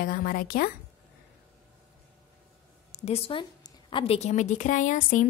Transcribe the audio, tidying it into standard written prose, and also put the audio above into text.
हमारा क्या, this one. अब देखिए हमें दिख रहा है यहाँ सेम।